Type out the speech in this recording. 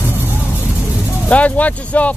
Guys, watch yourself.